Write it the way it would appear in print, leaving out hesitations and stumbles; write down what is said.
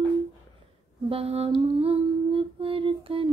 Balm अंग पर।